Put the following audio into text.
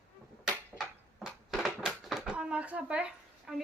Anna Xappe.